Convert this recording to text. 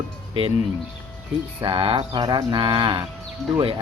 เป็นทิสาภารณาด้วย